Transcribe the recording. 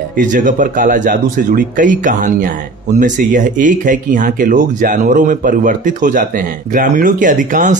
इस जगह पर काला जादू से जुड़ी कई कहानियां हैं। उनमें से यह एक है कि यहाँ के लोग जानवरों में परिवर्तित हो जाते हैं। ग्रामीणों की अधिकांश